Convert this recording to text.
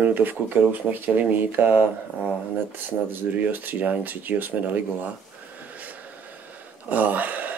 Minutovku, kterou jsme chtěli mít a hned snad z druhého střídání, třetího jsme dali gola. A